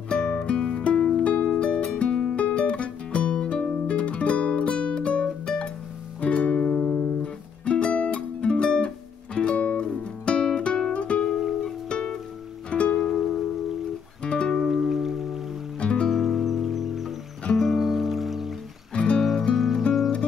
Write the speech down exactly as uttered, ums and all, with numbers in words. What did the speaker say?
(no speech)